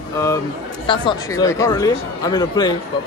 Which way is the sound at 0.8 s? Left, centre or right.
Centre.